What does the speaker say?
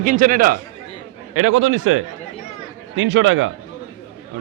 কিনছেন এটা? এটা কত নিচ্ছে? 300 টাকা।